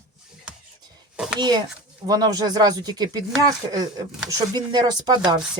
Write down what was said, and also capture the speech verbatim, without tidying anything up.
І воно вже зразу тільки підм'як, е, щоб він не розпадався.